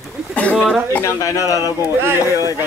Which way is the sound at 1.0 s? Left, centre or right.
Left.